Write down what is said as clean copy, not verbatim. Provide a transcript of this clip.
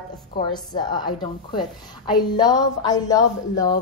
Of course, I don't quit. I love, I love, love.